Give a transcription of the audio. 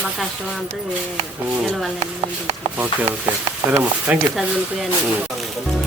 మా కష్టం అంతా వీళ్ళ వల్లనే మేము చేసుకుంటాం. ఓకే ఓకే, సరే అమ్మా, thank you. చదువులకు అన్ని.